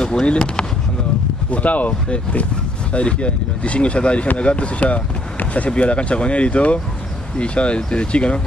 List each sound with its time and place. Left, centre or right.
0.0 s speech: left
1.5 s speech: left
2.0 s speech: left